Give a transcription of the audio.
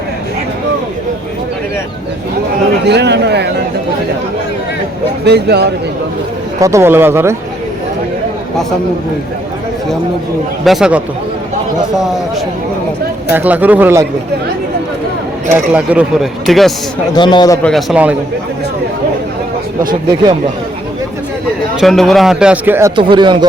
কত বলে বাজারে? 95, 96। বেচা কত? বেচা 100 উপরে লাগবে। 1 লাখের উপরে লাগবে, 1 লাখের উপরে। ঠিক আছে, ধন্যবাদ আপনাকে। আসসালামু আলাইকুম। দর্শক, দেখি আমরা চন্ডীমুড়া হাটে আজকে এত পরিমাণ।